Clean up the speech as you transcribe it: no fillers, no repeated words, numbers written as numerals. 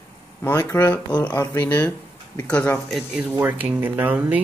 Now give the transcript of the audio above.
Micro or Arduino, because of it is working lonely.